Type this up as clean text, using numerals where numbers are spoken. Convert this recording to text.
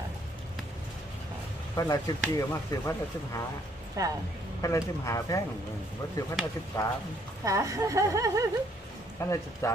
พันละ14ก็มาซื้อพันละ15 ค่ะ พันละ15แพงมาซื้อพันละ13 ค่ะ พันละ13